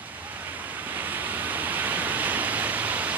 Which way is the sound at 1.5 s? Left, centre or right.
Right.